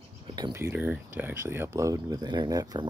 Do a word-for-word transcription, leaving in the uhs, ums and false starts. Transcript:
A computer to actually upload with the internet from.